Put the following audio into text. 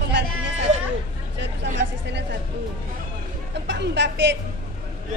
Pembantunya satu, satu sama asistennya satu. Tempat Mbak Pet.